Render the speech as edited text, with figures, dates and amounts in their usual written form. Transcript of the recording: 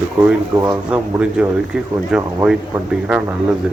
கோயிலுக்கு வரதை முடிஞ்ச வரைக்கும் கொஞ்சம் அவாய்ட் பண்ணிட்டீங்கன்னா நல்லது.